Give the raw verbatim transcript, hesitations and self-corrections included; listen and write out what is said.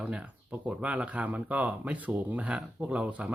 เนี่ยปรากฏว่าราคามันก็ไม่สูงนะฮะพวกเราสามารถ